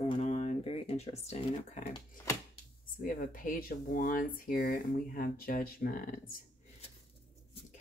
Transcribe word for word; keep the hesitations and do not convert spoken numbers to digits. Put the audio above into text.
Going on. Very interesting. Okay. So we have a Page of Wands here and we have Judgment.